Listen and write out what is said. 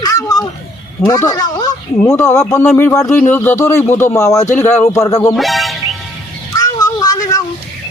હું તો હવે 15 મિનિટ બાદ જોઈને જતો રહી. હું તો માવા ચલી ગયા રૂપ પારકા ગોમમાં. આવું આવું, હાલે આવું.